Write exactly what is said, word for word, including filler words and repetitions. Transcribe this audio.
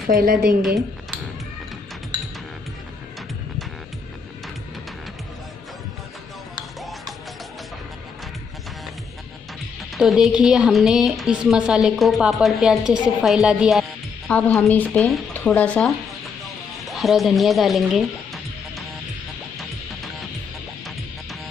फैला देंगे। तो देखिए, हमने इस मसाले को पापड़ पे अच्छे से फैला दिया। अब हम इस पे थोड़ा सा हरा धनिया डालेंगे।